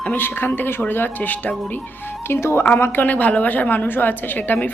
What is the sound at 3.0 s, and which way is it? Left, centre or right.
A woman's voice, left.